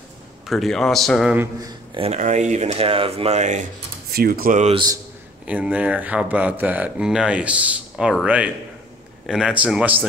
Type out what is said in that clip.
Pretty awesome. And I even have my few clothes in there. How about that? Nice. All right. And that's in less than